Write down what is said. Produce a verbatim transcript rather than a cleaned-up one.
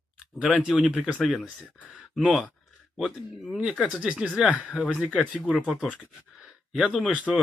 Гарантия его неприкосновенности. Но вот мне кажется, здесь не зря возникает фигура Платошкина. Я думаю, что